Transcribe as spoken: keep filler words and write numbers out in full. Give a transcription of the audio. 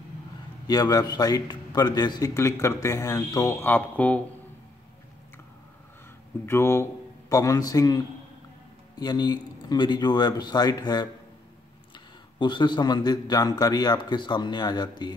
या वेबसाइट पर जैसे ही क्लिक करते हैं तो आपको जो पवन सिंह यानी मेरी जो वेबसाइट है उससे संबंधित जानकारी आपके सामने आ जाती है।